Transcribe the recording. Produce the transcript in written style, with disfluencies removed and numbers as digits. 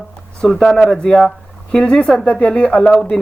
ಸುಲ್ತಾನ Razia. Khilji ಸಂತತಿಯಲ್ಲಿ Alauddin.